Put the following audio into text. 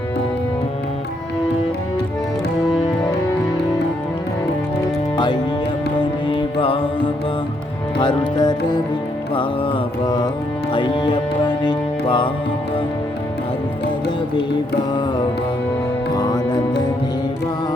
ஐயப்பனே பாபா அருள் தரவே பாபா, ஐயப்பனே பாபா அருள் தரவே பாபா, ஆனந்தனே.